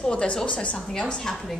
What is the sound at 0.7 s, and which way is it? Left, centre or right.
Speech, centre.